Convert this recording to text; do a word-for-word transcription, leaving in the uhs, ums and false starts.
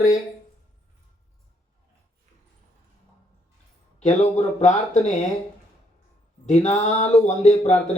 ಕೆಲವೊಬ್ಬರ ಪ್ರಾರ್ಥನೆ ದಿನಾಲು ಒಂದೇ ಪ್ರಾರ್ಥನೆ.